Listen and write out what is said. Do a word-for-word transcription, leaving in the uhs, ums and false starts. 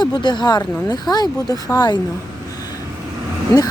Буде гарно, нехай буде файно. Нехай.